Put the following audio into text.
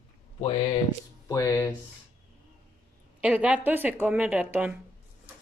Pues, pues. El gato se come el ratón.